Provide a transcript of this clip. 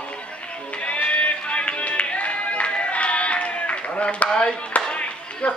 Well done, babe. Just